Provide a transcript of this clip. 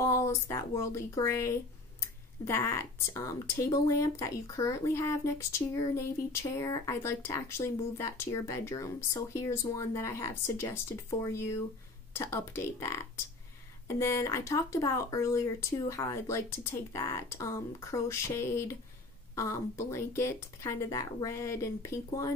Walls, that worldly gray, that table lamp that you currently have next to your navy chair, I'd like to actually move that to your bedroom. So here's one that I have suggested for you to update that. And then I talked about earlier too how I'd like to take that crocheted blanket, kind of that red and pink one.